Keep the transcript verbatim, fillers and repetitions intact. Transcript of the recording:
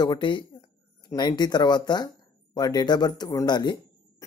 ఒకటి నైంటీ తర్వాత వారి date of birth ఉండాలి.